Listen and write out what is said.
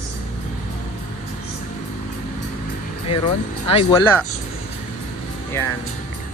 Meron? Ay, wala. Yan.